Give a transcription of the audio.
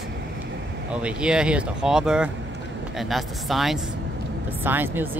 Over here, here's the harbor, and that's the Science Museum.